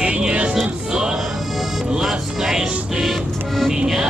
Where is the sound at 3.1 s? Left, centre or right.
Centre.